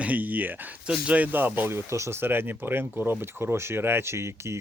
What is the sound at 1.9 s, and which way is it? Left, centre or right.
Speech, right.